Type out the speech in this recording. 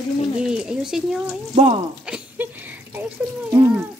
Sige, ayusin nyo. Ayusin. Ba. Ayusin mo yan.